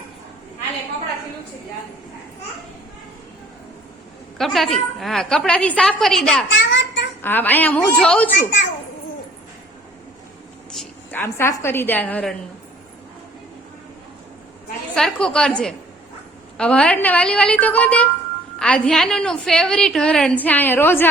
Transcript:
કપડાથી, હા, કપડાથી સાફ કરી દે. હા, અહીંયા હું જોઉં છું. આમ સાફ કરી દે આ હરણનું, સરખું કરજે. હવે હરણને વાલી વાલી તો કરી દે. આ ધ્યાનનું ફેવરિટ હરણ છે, અહીંયા રોજ.